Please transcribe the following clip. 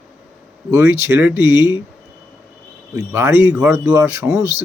ওই ছেলেটি ওই বাড়ি ঘর দুয়ার সমস্ত।